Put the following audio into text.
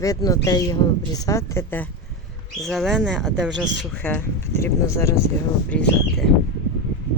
Видно, де його обрізати, де зелене, а де вже сухе. Потрібно зараз його обрізати.